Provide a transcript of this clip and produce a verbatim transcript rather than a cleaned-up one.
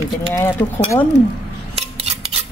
เป็นไงล่ะทุกคน